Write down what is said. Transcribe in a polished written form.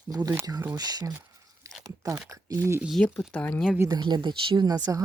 Будуть гроші. Так, і є питання від глядачів на загал.